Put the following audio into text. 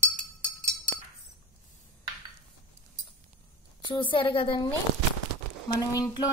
చూసారు కదండి, మనం ఇంట్లో.